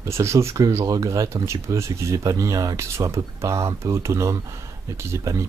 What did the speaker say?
La seule chose que je regrette un petit peu, c'est qu'ils aient pas mis, que ce soit un peu pas un peu autonome, et qu'ils aient pas mis.